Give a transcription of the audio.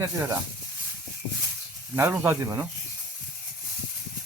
နဲ့ထည့်ရတာ။ နားလုံးစားကြည့်မယ်နော်။